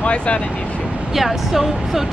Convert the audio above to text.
Why is that an issue? Yeah, so.